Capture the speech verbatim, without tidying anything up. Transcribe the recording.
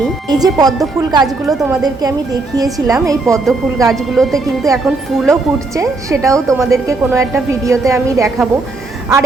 এই যে পদ্ম ফুল গাছগুলো তোমাদেরকে আমি দেখিয়েছিলাম, এই পদ্ম ফুল গাছগুলোতে কিন্তু এখন ফুলও ফুটছে, সেটাও তোমাদেরকে কোনো একটা ভিডিওতে আমি দেখাবো। আর।